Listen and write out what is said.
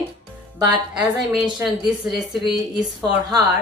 But as I mentioned, this recipe is for her.